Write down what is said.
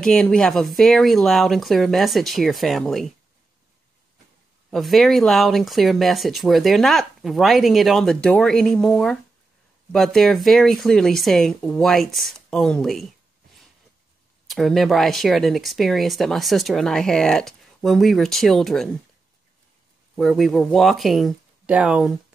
Again, we have a very loud and clear message here, family. A very loud and clear message where they're not writing it on the door anymore, but they're very clearly saying whites only. Remember, I shared an experience that my sister and I had when we were children, where we were walking down